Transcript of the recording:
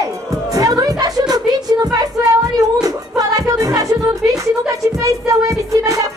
Eu não encaixo no beat, no verso é oriundo. Falar que eu não encaixo no beat nunca te fez ser o MC melhor.